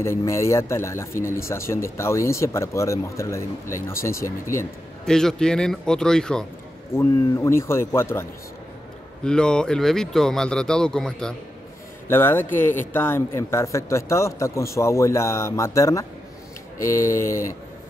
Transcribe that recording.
Inmediata la finalización de esta audiencia para poder demostrar la inocencia de mi cliente. Ellos tienen otro hijo. Un hijo de 4 años. El bebito maltratado, ¿cómo está? La verdad que está en perfecto estado, está con su abuela materna.